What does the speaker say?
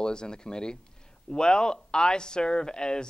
Is in the committee? Well, I serve as